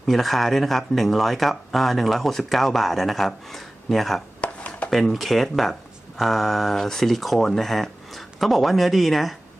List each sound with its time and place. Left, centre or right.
0.0 s speech: centre
4.4 s chopping: left
4.9 s speech: centre